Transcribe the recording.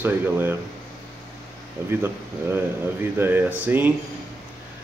Isso aí, galera. A vida é assim.